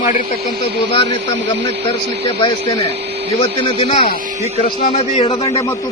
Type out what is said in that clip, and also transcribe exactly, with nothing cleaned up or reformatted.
ಮಾಡಿರ್ತಕ್ಕಂಥದ್ದು ಉದಾಹರಣೆ ತಮ್ಮ ಗಮನಕ್ಕೆ ತರಿಸಲಿಕ್ಕೆ ಬಯಸ್ತೇನೆ. ಇವತ್ತಿನ ದಿನ ಈ ಕೃಷ್ಣಾ ನದಿ ಎಡದಂಡೆ ಮತ್ತು.